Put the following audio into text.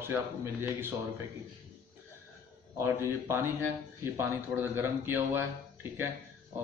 से आपको मिल जाएगी 100 रुपये की। और जो ये पानी है, ये पानी थोड़ा सा गर्म किया हुआ है, ठीक है।